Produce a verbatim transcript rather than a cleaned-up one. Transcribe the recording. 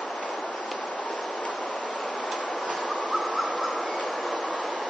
(no speech)